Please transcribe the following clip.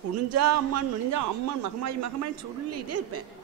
குனிஞ்சா அம்மான், நுனிஞ்சா அம்மான், மகமாயி மகமாயின்னு சொல்லிகிட்டே இருப்பேன்.